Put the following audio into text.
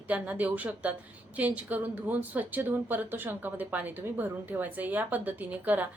त्यांना देऊ शकतात. चेंज करून धुवून, स्वच्छ धुवून परत तो शंखामध्ये पाणी तुम्ही भरून ठेवायचं. या पद्धतीने करा.